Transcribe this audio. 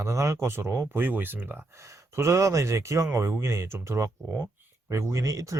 가능할 것으로 보이고 있습니다. 투자자는 이제 기관과 외국인이 좀 들어왔고 외국인이 이틀